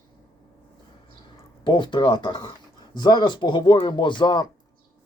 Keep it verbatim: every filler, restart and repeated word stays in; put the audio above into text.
По втратах. Зараз поговоримо за.